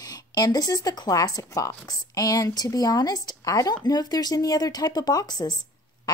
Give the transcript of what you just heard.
And this is the classic box. And to be honest, I don't know if there's any other type of boxes.